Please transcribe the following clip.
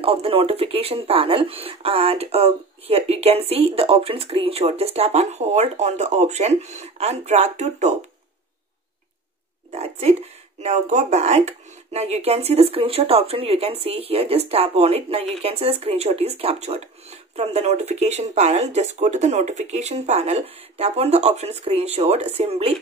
Of the notification panel, and here you can see the option screenshot. Just tap and hold on the option and drag to top. That's it. Now go back. Now you can see the screenshot option. You can see here, just tap on it. Now you can see the screenshot is captured from the notification panel. Just go to the notification panel, tap on the option screenshot, simply